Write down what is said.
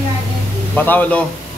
बताओ लो।